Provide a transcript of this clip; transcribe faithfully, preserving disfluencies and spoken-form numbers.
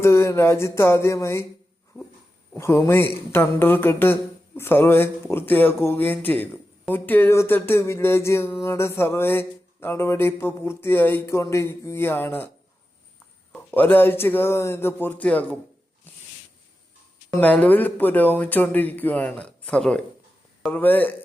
രാജ്യത്താദ്യമായി ഭൂമി tender cut survey പൂർത്തിയാക്കുകയും ചെയ്തു. നൂറ്റി എഴുപത്തെട്ട് വില്ലേജുകളുടെ സർവേ നടപടി ഇപ്പോൾ പൂർത്തിയായിക്കൊണ്ടിരിക്കുകയാണ്. ഒരാഴ്ചക്കകം ഇത് പൂർത്തിയാക്കും. നിലവിൽ പുരോഗമിച്ചുകൊണ്ടിരിക്കുകയാണ് സർവേ. സർവേ.